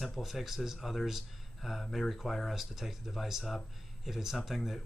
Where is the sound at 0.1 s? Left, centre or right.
Centre.